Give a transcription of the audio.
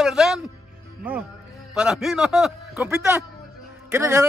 ¿Verdad? No. Para mí no. Compita, ¿quiere agarrar?